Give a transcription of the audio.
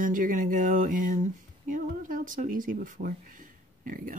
And you're going to go in, you know, what was out so easy before? There we go.